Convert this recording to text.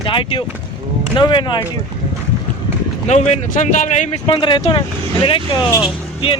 RTO 99 RTO 99. समजा आपला MH 15 येतो ना, डायरेक्ट PN.